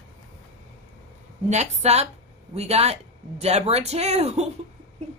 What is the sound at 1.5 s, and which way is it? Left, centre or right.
Speech, right.